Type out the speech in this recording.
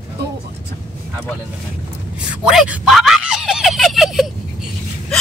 ও আচ্ছা। আর বলেন না। ওরে বাবা!